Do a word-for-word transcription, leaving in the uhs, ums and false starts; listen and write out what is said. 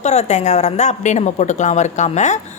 கொப்பரை தேங்காய் இருந்தால் அப்படியே நம்ம போட்டுக்கலாம் வறுக்காமல்.